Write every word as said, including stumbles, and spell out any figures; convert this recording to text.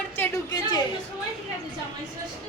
ঢুকেছে। সময় ঠিক আছে, জামাই ষষ্ঠী।